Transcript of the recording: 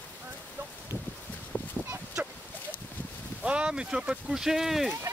Ah, mais tu vas pas te coucher.